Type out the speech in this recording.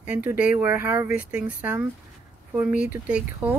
And today we're harvesting some for me to take home.